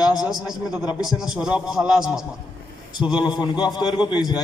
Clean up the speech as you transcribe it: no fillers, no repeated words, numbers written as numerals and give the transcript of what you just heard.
Γάζας να έχει μετατραπεί σε ένα σωρό από χαλάσματα. Στο δολοφονικό αυτό έργο του Ισραήλ.